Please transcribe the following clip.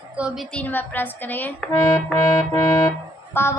को भी 3 बार प्रेस करेंगे। पावर।